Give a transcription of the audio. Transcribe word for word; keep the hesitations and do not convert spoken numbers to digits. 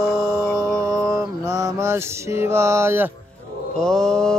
ఓం నమః శివాయ. ఓం.